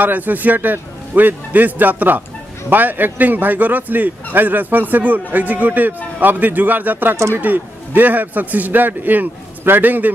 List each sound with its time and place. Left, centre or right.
0.0 s a man's voice: right